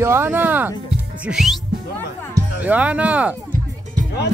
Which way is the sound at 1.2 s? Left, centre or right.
Centre.